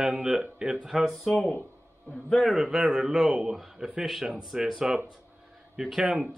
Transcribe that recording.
And it has so very, very low efficiency so that you can't